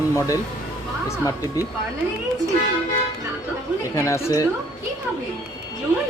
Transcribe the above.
Model smart TV. এখানে আছে। কিভাবে?